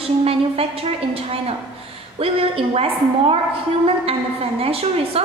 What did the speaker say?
Manufactured in China. We will invest more human and financial resources.